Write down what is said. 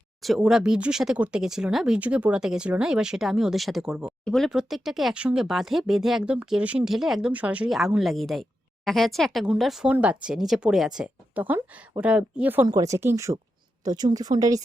যে ওরা বিরজুর সাথে করতে গেছিল না, বিরজুকে পোড়াতে গেছিল না, এবার সেটা আমি ওদের সাথে করবো। এই বলে প্রত্যেকটাকে একসঙ্গে বাঁধে, বেঁধে একদম কেরোসিন ঢেলে একদম সরাসরি আগুন লাগিয়ে দেয়। দেখা যাচ্ছে একটা গুন্ডার ফোন বাজছে, নিচে পড়ে আছে। তখন ওটা ইয়ে ফোন করেছে কিংশুক। তো চুমকি ফোনটা।